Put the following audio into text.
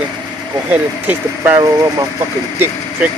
Go ahead and taste the barrel of my fucking dick, trick.